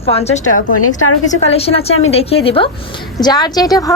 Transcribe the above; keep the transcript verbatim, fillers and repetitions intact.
পঞ্চাশ টাকা করে। নেক্সট আরও কিছু কালেকশন আছে, আমি দেখিয়ে দিব। যার যেটা ভালো।